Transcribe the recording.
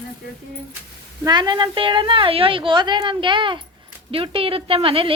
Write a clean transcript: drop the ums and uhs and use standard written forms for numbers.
ನಾನೇನಂತ ಹೇಳೋಣ? ಅಯ್ಯೋ, ಈಗ ಹೋದ್ರೆ ನನಗೆ ಡ್ಯೂಟಿ ಇರುತ್ತೆ ಮನೇಲಿ.